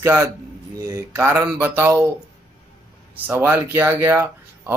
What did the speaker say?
कारण बताओ सवाल किया गया।